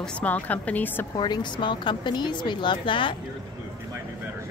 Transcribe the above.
Small companies supporting small companies. We love that.